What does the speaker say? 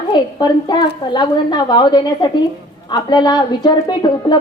आहेत, पण त्या कलागुणांना वाव देण्यासाठी आपल्याला विचारपीठ उपलब्ध.